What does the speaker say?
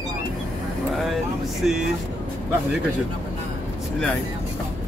Right, you see. Baax na, yëkkati. Bismillah.